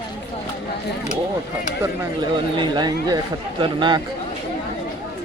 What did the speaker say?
બહુ ખતરનાક લેવલની લાઈન છે, ખતરનાક.